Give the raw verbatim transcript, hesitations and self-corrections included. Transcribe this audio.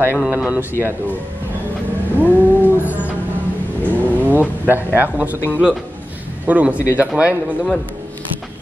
Sayang dengan manusia tuh. Uh, uh, dah ya, aku mau syuting dulu. Waduh, masih diajak main teman-teman.